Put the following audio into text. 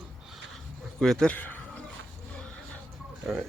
কুয়েতের।